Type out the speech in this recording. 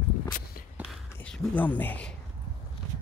És mi van még?